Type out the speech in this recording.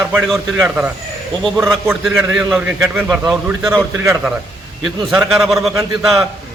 ಪಾಡಿಗೆ ಅವ್ರು ತಿರುಗಾಡ್ತಾರೆ. ಒಬ್ಬೊಬ್ಬರು ರೊಕ್ಕ ಕೊಟ್ಟು ತಿರುಗಾಡಿದ್ರೆ ಏನು ಅವ್ರಿಗೆ ಕೆಟ್ಟ ಮೇಲೆ ಬರ್ತಾರೆ? ಅವ್ರು ದುಡಿತಾರೆ, ಅವ್ರು ತಿರುಗಾಡ್ತಾರೆ. ಇದನ್ನ ಸರ್ಕಾರ ಬರ್ಬೇಕಂತ ಈತ.